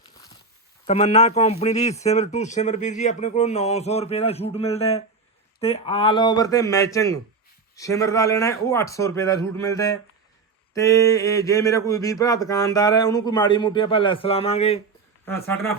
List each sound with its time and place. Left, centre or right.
0.9 s a man's voice: centre
15.2 s a man's voice: centre